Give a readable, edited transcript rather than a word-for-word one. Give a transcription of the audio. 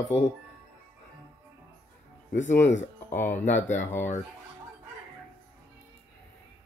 Level. This one is not that hard.